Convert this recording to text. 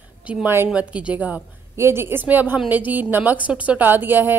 जी, mind मत कीजिएगा आप। ये जी इसमें अब हमने जी नमक सुट सुटा दिया है।